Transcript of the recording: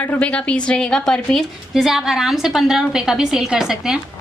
8 रुपये का पीस रहेगा पर पीस, जिसे आप आराम से 15 रुपये का भी सेल कर सकते हैं।